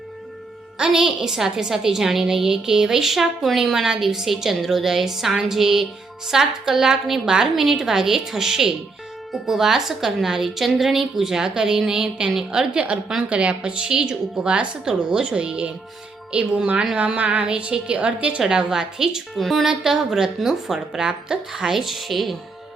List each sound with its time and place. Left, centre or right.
0.8 s a woman's voice: centre
19.3 s a woman's voice: centre